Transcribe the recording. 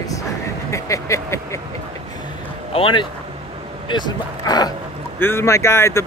I want to. This is my guy at the